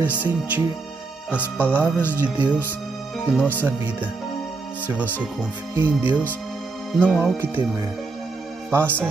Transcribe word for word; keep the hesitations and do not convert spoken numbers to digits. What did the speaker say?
Sentir as palavras de Deus em nossa vida. Se você confia em Deus, não há o que temer. Faça.